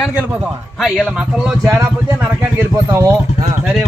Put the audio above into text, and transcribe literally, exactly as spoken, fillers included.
వెళ్ళిపోతావా? వీళ్ళ మతంలో చేరకపోతే నరకానికి వెళ్ళిపోతాము. సరే.